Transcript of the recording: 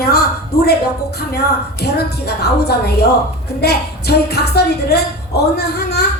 노래 몇 곡 하면 개런티가 나오잖아요. 근데 저희 각설이들은 어느 하나.